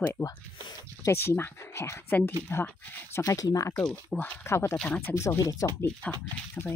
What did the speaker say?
有无？最起码，嘿啊，身体的话，上较起码犹阁有，有无？较有法度通啊承受彼个重力，吼，承受。